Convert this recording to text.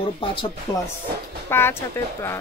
5 had plus. 5 হাতের plus.